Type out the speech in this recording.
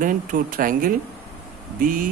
To triangle B.